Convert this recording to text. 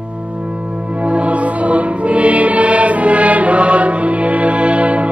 Los confines de la tierra.